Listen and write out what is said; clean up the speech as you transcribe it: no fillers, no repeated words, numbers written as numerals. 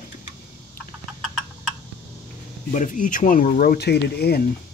But if each one were rotated in